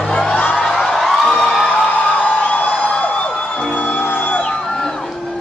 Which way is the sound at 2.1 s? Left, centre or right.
Left.